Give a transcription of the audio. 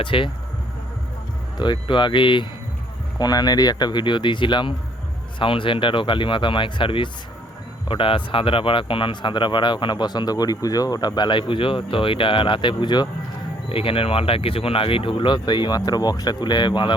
আছে। তো একটু আগেই কোনানেরই একটা ভিডিও দিয়েছিলাম, সাউন্ড সেন্টার ও কালীমাতা মাইক সার্ভিস। ওটা সাঁতরাপাড়া, কোনান সাঁতরাপাড়া, ওখানে বসন্ত করি পুজো, ওটা বেলায় পুজো, তো এটা রাতে পুজো। এখানের মালটা কিছুক্ষণ আগেই ঢুকলো, তো এই মাত্র বক্সটা তুলে বাঁধা।